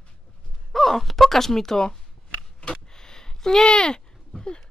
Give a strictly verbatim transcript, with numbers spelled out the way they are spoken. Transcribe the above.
O, pokaż mi to. Nie!